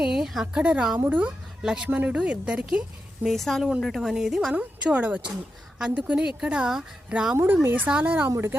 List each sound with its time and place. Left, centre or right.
0.0 s a sound: centre
0.6 s a woman's voice: centre
1.6 s a woman's voice: centre
3.2 s a woman's voice: centre
4.5 s a woman's voice: centre
7.3 s a woman's voice: right
8.3 s a woman's voice: right